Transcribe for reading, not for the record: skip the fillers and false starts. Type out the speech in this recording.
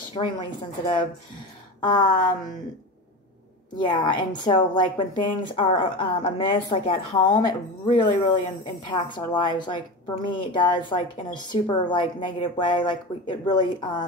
Extremely sensitive. Yeah, and so like when things are amiss, like at home, it really, really impacts our lives. Like for me, it does, like in a super like negative way. Like it really